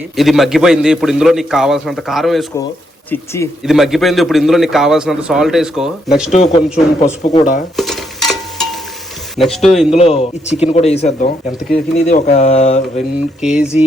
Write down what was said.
ఇది మగ్గిపోయింది. ఇప్పుడు ఇందులో నీకు కావాల్సినంత కారం వేసుకో. చిచ్చి, ఇది మగ్గిపోయింది. ఇప్పుడు ఇందులో నీకు కావాల్సినంత సాల్ట్ వేసుకో. నెక్స్ట్ కొంచెం పసుపు కూడా. నెక్స్ట్ ఇందులో ఈ చికెన్ కూడా వేసేద్దాం. ఎంత చికెన్ ఇది? ఒక 2 కేజీ.